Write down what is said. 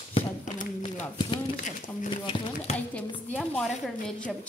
Chá de camomila e lavanda, chá de camomila e lavanda. Aí temos de amora vermelha e jabuticaba.